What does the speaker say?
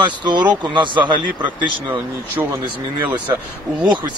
Року в нас взагалі практично нічого не змінилося у Лохвиці.